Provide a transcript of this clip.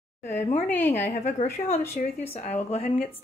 Good morning. I have a grocery haul to share with you, so I will go ahead and get started.